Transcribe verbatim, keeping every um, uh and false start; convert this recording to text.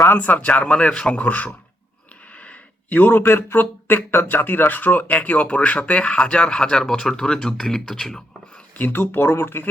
France আর জার্মানের সংঘর্ষ। ইউরোপের প্রত্যেকটা জাতিরাষ্ট্র একে অপরের সাথে হাজার হাজার বছর ধরে যুদ্ধে লিপ্ত ছিল, কিন্তু পরবর্তীতে।